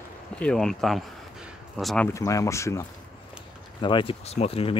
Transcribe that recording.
И вон там должна быть моя машина. Давайте посмотрим вместе.